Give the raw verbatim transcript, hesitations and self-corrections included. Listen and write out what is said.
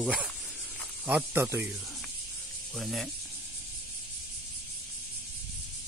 があったという。これね。